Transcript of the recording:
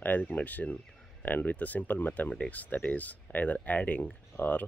Ayurvedic medicine and with the simple mathematics, that is either adding or